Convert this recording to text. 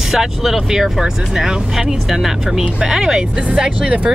Such little fear of horses now. Penny's done that for me. But anyways, this is actually the first